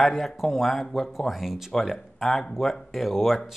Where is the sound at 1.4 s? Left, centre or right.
Centre.